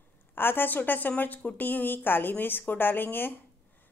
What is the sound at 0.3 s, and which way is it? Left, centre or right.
A woman's voice, left.